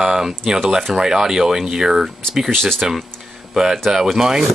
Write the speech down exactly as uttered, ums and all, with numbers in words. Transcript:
Um, you know, the left and right audio in your speaker system. But uh, with mine,